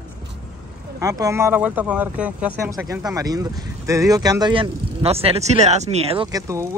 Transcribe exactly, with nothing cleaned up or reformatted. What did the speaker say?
Ah, pues vamos a dar la vuelta para ver qué, qué hacemos aquí en Tamarindo. Te digo que anda bien. No sé si le das miedo que tú, güey.